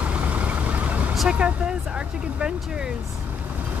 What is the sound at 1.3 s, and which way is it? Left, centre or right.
Speech, right.